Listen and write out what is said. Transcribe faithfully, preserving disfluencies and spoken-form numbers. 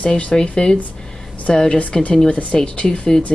Stage three foods. So just continue with the stage two foods.